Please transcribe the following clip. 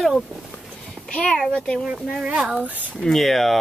Little pair, but they weren't morels. Yeah.